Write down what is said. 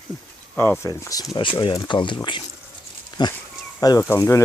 Aferin kızım. Ver şu ayağını kaldır bakayım. Heh. Hadi bakalım dön.